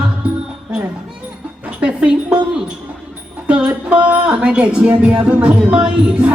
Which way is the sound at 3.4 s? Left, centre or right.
Right.